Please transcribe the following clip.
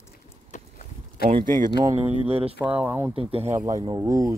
Only thing is, normally when you live this far out, I don't think they have like no rules.